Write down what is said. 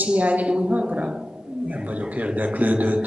Hiány egy új hangra? Nem vagyok érdeklődő.